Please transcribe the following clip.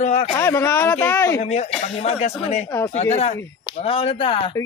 Ay, mga ala tay. Panghimagas man eh. Ah, sige, Tara. sige. Mga na ta.